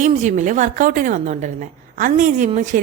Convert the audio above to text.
ജിമ്മിൽ വർക്കൗട്ടിന് വന്നുകൊണ്ടിരുന്നത്. അന്ന് ഈ ജിമ്മ്.